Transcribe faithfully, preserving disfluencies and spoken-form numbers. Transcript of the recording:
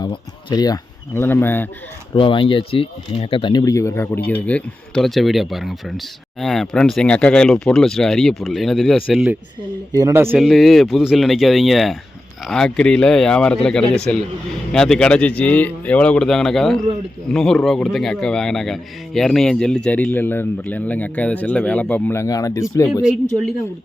ஆகும். சரியா? அதனால் நம்ம ரூபா வாங்கியாச்சு. எங்கள் அக்கா தண்ணி பிடிக்க இருக்கா குடிக்கிறதுக்கு. தொலைச்ச வீடியோ பாருங்கள் ஃப்ரெண்ட்ஸ். ஆ ஃப்ரெண்ட்ஸ், எங்கள் அக்கா கையில் ஒரு பொருள் வச்சுருக்கா, அரிய பொருள். என்ன தெரியுதா? செல்லு. என்னடா செல்லு, புது செல்லு நினைக்காதீங்க. ஆக்கிரியில் வியாபாரத்தில் கிடச்ச செல்லு. நேற்று கிடச்சிச்சு. எவ்வளோ கொடுத்தாங்கனாக்கா? நூறுரூவா கொடுத்து எங்கள் அக்கா வாங்கினாங்க. ஏற்கனவே என் செல்லு சரியில்லை நண்பர்களே. அதனால எங்கள் அக்கா அதை செல்லை வேலை பார்ப்போம்லாங்க. ஆனால் டிஸ்பிளே போச்சு. வெயிட்னு சொல்லி தான் கொடுத்தேன்.